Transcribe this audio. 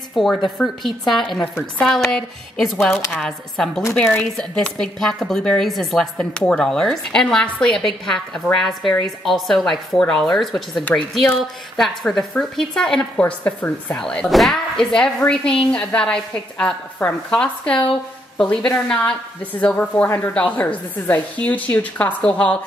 For the fruit pizza and the fruit salad, as well as some blueberries. This big pack of blueberries is less than $4. And lastly, a big pack of raspberries, also like $4, which is a great deal. That's for the fruit pizza and of course the fruit salad. That is everything that I picked up from Costco. Believe it or not, this is over $400. This is a huge, huge Costco haul.